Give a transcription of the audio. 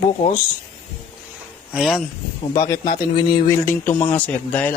Focus. Ayan, kung bakit natin wini-welding itong mga sir, dahil